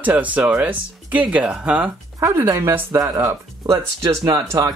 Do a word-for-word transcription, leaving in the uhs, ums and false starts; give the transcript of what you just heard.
Giga, huh? How did I mess that up? Let's just not talk.